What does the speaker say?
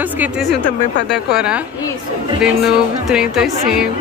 Os kitzinhos também pra decorar. Isso. De novo, 35.